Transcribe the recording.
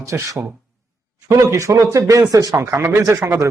হচ্ছে 16। 16 কি? 16 হচ্ছে বেঞ্চের সংখ্যা, আমরা বেঞ্চের সংখ্যা ধরে।